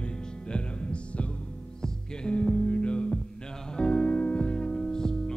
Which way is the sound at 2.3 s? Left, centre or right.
Left.